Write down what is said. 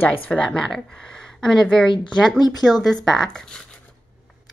Dice for that matter. I'm going to very gently peel this back.